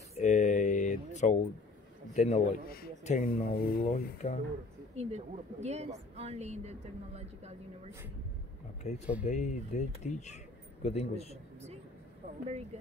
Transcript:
So Tecnológica. Yes, only in the Technological University. Okay, so they teach good English. Sí, very good.